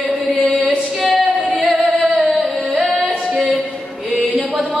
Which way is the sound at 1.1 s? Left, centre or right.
Right.